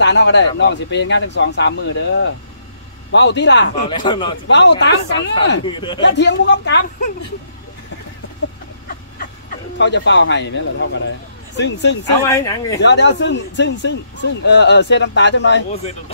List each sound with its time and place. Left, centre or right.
0.0 s speech: left
3.9 s a man's voice: centre
4.5 s speech: left
5.7 s a man's voice: centre
6.0 s speech: left
9.8 s speech: left
12.3 s a man's voice: centre
12.8 s speech: left